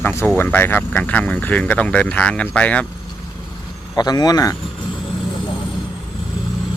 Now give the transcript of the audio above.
ต้องสู้กันไปครับกลางค่ำกลางคืนก็ต้องเดินทางกันไปครับ ออกทางนู้นอ่ะ